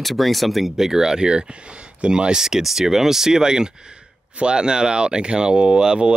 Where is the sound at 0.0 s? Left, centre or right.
Centre.